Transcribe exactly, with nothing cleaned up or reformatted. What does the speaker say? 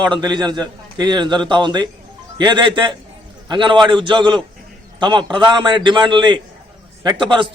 తెలియజేయడం తెలియజేయడం జరుగుతూ ఉంది. ఏదైతే అంగన్వాడీ ఉద్యోగులు తమ ప్రధానమైన డిమాండ్లని వ్యక్తపరుస్తూ.